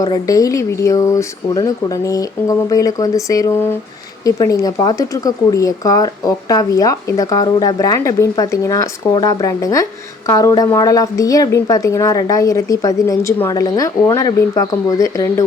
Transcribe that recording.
ஒரு daily videos உடனுக்குடனே உங்கள் மொபைலுக்கு வந்து சேரும். இப்போ நீங்கள் பார்த்துட்ருக்கக்கூடிய கார் ஒக்டாவியா. இந்த காரோட பிராண்ட் அப்படின்னு பார்த்தீங்கன்னா ஸ்கோடா பிராண்டுங்க. காரோட model of the year அப்படின்னு பார்த்தீங்கன்னா 2015 மாடலுங்க. ஓனர் அப்படின்னு பார்க்கும்போது ரெண்டு.